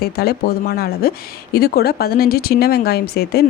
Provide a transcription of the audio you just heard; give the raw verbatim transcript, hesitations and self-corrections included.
சேர்த்தாலே போதுமான அளவு. இது கூட பதினஞ்சு சின்ன வெங்காயம் சேர்த்து.